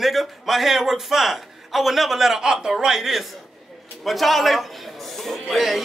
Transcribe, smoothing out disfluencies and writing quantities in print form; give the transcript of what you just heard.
Nigga, my hand work fine. I will never let an arthritis. But y'all ain't. Yeah.